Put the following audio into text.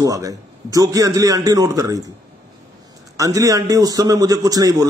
आ गए, जो कि अंजलि आंटी नोट कर रही थी। अंजलि आंटी उस समय मुझे कुछ नहीं बोला।